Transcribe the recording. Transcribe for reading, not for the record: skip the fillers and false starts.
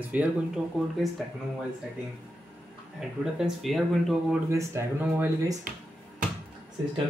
We are going to talk about guys Tecno Mobile setting, and today friends we are going to talk about guys Tecno Mobile guys system.